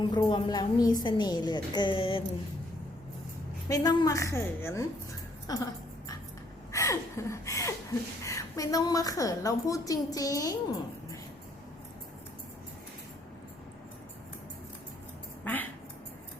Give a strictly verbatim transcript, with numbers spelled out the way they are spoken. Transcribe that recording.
รวมๆแล้วมีเสน่ห์เหลือเกิน ไม่ต้องมาเขิน ไม่ต้องมาเขินเราพูดจริง ๆ มา